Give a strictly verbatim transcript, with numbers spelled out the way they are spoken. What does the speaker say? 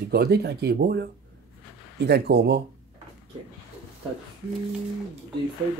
Regardez quand il est bas, là, il est dans le coma. OK. T'as-tu des feuilles?